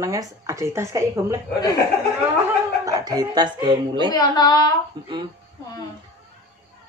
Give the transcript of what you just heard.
Nangis ada tas kayak gue mulai. Tak ada tas gue mulai. Kuwi ana. Heeh.